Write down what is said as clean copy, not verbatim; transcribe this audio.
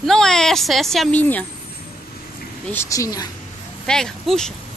Não é essa, essa é a minha. Bestinha. Pega, puxa.